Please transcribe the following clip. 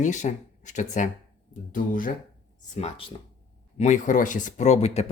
Що це дуже смачно. Мої хороші, спробуйте.